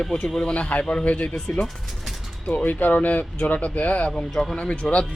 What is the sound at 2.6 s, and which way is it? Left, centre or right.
Speech, left.